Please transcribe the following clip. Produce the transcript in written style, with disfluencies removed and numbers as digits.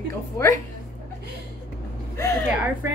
Go for it. Okay, our friend.